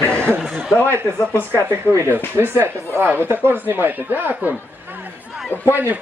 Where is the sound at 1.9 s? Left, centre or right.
Right.